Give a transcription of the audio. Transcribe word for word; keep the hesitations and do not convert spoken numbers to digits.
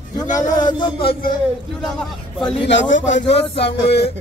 Tunanga nazopanza, Fally nazopanza sango.